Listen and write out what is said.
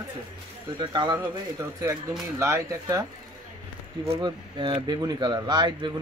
আছে। তো এটা কালার হবে, এটা হচ্ছে একদমই লাইট একটা কি বলবো বেগুনি কালার, লাইট বেগুনি।